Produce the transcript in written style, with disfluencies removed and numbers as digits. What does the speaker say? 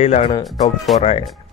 ലാണ് ടോപ്പ് സ്കോറായത്.